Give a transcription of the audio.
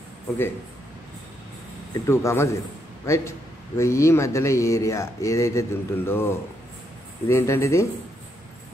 Okay, 2, 0, right. ఈ మధ్యలో area ఏదైతే ఉంటుందో ఇదేంటంటే ఇది.